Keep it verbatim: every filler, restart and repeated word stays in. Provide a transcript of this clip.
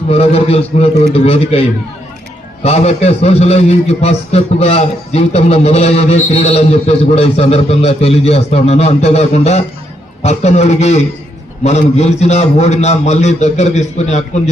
మరొకరు తెలుసుకునేటువంటి వేదిక ఇది. కాబట్టి సోషలైజింగ్ కి ఫస్ట్ స్టెప్ గా జీవితంలో మొదలయ్యేదే క్రీడలు అని చెప్పేసి కూడా ఈ సందర్భంగా తెలియజేస్తా ఉన్నాను. అంతేకాకుండా పక్కనోడికి మనం గెలిచినా ఓడినా మళ్ళీ దగ్గర తీసుకుని హక్కును.